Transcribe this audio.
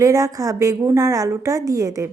রাখা বেগুন আর আলুটা দিয়ে দেব।